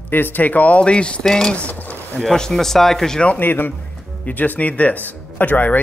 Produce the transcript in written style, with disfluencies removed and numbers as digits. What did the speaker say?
Is take all these things and push them aside because you don't need them. You just need this, a dry erase.